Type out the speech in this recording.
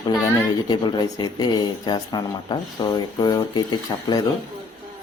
సింపుల్గానే vegetable rice అయితే చేస్తున్నాను అనమాట. సో ఎక్కువ ఎవరికైతే చెప్పలేదు.